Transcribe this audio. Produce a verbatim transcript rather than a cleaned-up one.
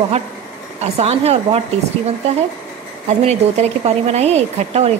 बहुत आसान है और बहुत टेस्टी बनता है। आज मैंने दो तरह के पानी बनाए हैं, एक खट्टा और एक।